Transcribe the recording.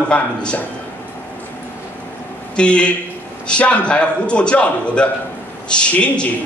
方面的想法。第一，湘台合作交流的前景。